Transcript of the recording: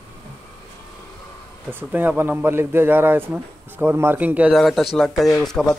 देख सकते हैं यहाँ पर नंबर लिख दिया जा रहा है इसमें। उसके बाद मार्किंग किया जाएगा, टच लग के उसके बाद।